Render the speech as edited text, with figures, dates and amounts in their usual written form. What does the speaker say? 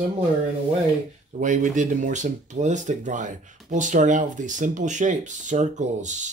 Similar in a way, the way we did the more simplistic drawing. We'll start out with these simple shapes, circles,